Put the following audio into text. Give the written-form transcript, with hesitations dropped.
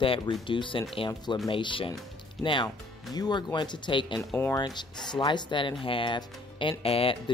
That reducing inflammation. Now, you are going to take an orange, slice that in half, and add the